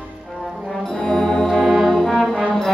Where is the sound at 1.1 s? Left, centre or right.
Centre.